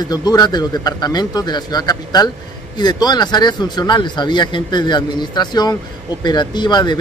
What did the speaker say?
De Honduras, de los departamentos de la ciudad capital y de todas las áreas funcionales. Había gente de administración, operativa, de